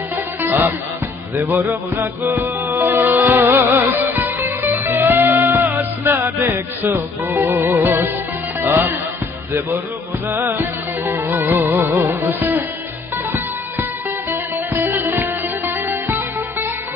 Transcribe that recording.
Αχ, δεν μπορώ μοναχός, πώς να αντέξω, πώς, αχ, δεν μπορώ μοναχός.